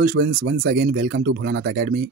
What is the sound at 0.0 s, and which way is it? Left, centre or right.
Speech, right.